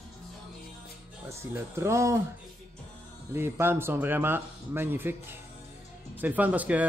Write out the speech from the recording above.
Voici le tronc. Les palmes sont vraiment magnifiques. C'est le fun parce que